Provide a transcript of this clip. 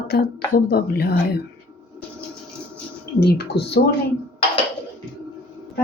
Добавляю дрібку солі.